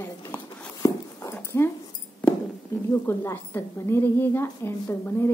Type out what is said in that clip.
ठीक है, तो वीडियो को लास्ट तक बने रहिएगा, एंड तक बने।